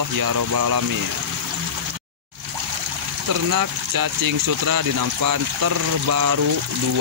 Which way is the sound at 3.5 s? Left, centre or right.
Right.